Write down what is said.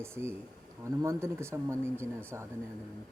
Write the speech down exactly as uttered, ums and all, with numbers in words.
హనుమంతునికి సంబంధించిన సాధన.